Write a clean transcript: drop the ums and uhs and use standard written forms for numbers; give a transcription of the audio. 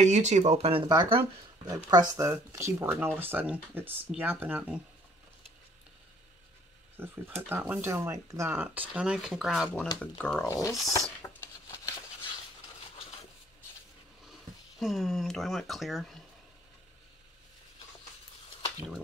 YouTube open in the background. I press the keyboard and all of a sudden it's yapping at me. So if we put that one down like that, then I can grab one of the girls. Do I want clear? Do we